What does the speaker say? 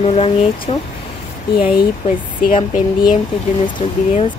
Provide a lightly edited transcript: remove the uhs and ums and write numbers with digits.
No lo han hecho. Y ahí pues sigan pendientes de nuestros videos.